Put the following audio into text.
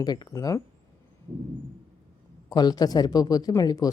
పెట్టుకుందాం. కొలత సరిపోతే మళ్ళీ.